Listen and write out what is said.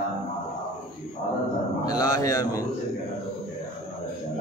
माल आबरू की हिफाजत फरमा। इलाही आमीन।